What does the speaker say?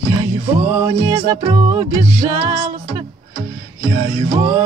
Я его не запру безжалостно. Я его.